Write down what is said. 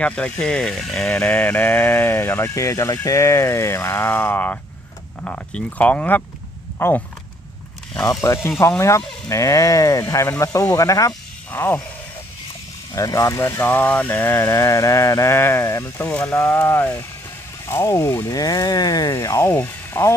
ครับจระเข้เน่เน่เน่จระเข้จระเข้มา คิงคองครับ เอา เดี๋ยวเปิดคิงคองเลยครับเน่ให้มันมาสู้กันนะครับเอา เปิดก่อนเปิดก่อนเน่เน่เน่เน่มันสู้กันเลย เอานี่ เอา